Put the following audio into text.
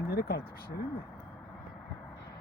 Nereye kalktı pişirelim mi?